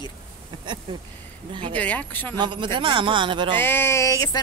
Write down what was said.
Video reaction. Ma mi trema la mano però. Che sta.